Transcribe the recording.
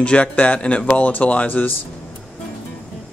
Inject that and it volatilizes.